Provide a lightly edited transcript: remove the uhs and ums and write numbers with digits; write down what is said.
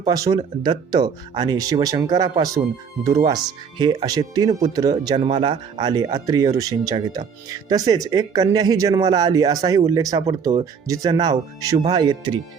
पासून दत्त आणि शिवशंकरापासून दुर्वास हे असे तीन पुत्र जन्माला आले अत्रिय ऋषींच्या गीता. तसेच एक कन्याही जन्माला आली असाही उल्लेख सापडतो, जिचं नाव शुभायत्री.